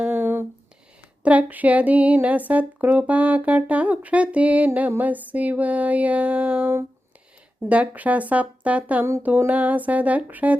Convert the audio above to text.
త్రక్ష్యదీన సత్కృపాకటాక్షతే నమః శివాయ. దక్ష సప్తతంతునాస దక్ష.